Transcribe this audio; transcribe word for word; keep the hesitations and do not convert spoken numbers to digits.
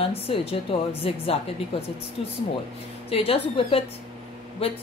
And serge it or zigzag it because it's too small. So you just whip it with.